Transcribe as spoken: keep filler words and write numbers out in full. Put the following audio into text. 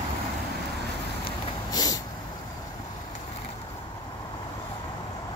(no speech)